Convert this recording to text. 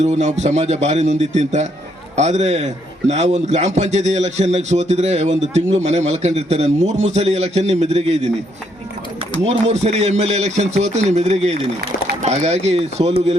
ನಾವು ಸಮಾಜ ಭಾರಿ ನೊಂದಿತ್ತು ಅಂತ. ಆದರೆ ನಾವೊಂದು ಗ್ರಾಮ ಪಂಚಾಯತಿ ಎಲೆಕ್ಷನ್ನಾಗ ಸೋತಿದ್ರೆ ಒಂದು ತಿಂಗಳು ಮನೆ ಮಲ್ಕೊಂಡಿರ್ತಾರೆ. ನಾನು ಮೂರು ಮೂರು ಸಲ ಎಲೆಕ್ಷನ್ ನಿಮ್ಮ ಎದುರಿಗೆ ಇದ್ದೀನಿ. ಮೂರು ಮೂರು ಸರಿ MLA election ಸೋತು ನಿಮ್ಮ ಎದುರಿಗೆ ಇದ್ದೀನಿ. ಹಾಗಾಗಿ ಸೋಲು ಗೆಲುವು.